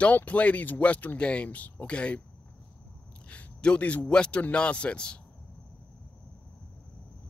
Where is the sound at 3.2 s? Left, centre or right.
Left.